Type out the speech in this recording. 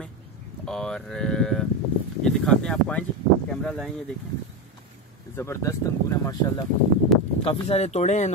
और ये दिखाते हैं आपको, आए जी कैमरा लाएं, ये देखें ज़बरदस्त अंगूर है माशाल्लाह। काफ़ी सारे तोड़े हैं।